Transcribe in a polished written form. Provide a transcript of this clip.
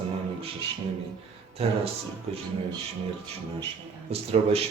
Nami grzesznymi, teraz i w godzinę śmierci naszej. Zdrowaś.